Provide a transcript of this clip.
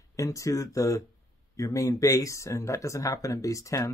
into your main bass, and that doesn't happen in bass 10.